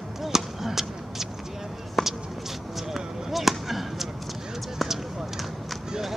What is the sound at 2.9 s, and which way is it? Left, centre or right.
Basketball bounce, centre.